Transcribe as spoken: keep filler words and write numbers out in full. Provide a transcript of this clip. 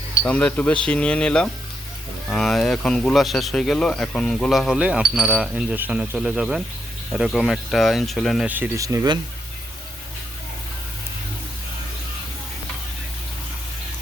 তো আমরা একটু বেশি নিয়ে নিলাম। এখন গোলা শেষ হয়ে গেল। এখন গোলা হলে আপনারা ইনজেকশনে চলে যাবেন। এরকম একটা ইনসুলিনের সিরিজ নেবেন।